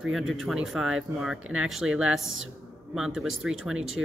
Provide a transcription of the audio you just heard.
325 mark, and actually last month it was 322.